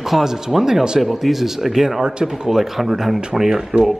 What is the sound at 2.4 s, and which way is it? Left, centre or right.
Speech, centre.